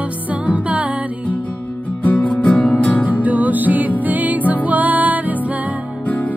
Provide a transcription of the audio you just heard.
Somebody, and oh, she thinks of what is left.